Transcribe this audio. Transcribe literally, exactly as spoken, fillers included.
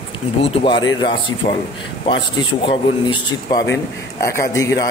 বুধবারের রাশিফল, পাঁচটি সুখবর নিশ্চিত পাবেন। একাধিক।